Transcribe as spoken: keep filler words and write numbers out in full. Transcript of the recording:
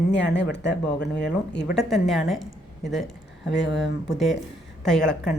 തന്നെയാണ് ഇവിടുത്തെ ബോഗൺവില്ലകളും. ഇവിടെ തന്നെയാണ് ഇത് പുതിയ തൈകളൊക്കെ.